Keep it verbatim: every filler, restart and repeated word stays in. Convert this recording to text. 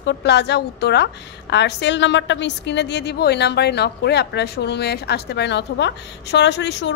Plaza, Uttara. আর sell নাম্বারটা আমি স্ক্রিনে দিয়ে দিব, ওই নাম্বারে নক করে আপনারা শোরুমে আসতে পারেন অথবা সরাসরি।